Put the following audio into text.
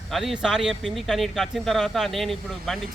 అది సార్ చెప్పింది. కానీ ఇక్కడికి వచ్చిన తర్వాత నేను ఇప్పుడు బండి.